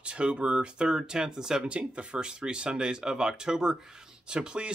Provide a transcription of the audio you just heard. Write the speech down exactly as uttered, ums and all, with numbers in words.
October third, tenth, and seventeenth, the first three Sundays of October. So please